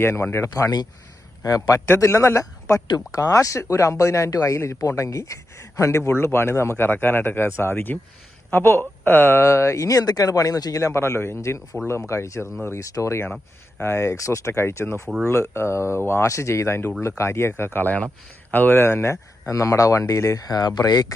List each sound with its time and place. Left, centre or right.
0.0 s speech: left
0.5 s a man's voice: left
2.0 s speech: left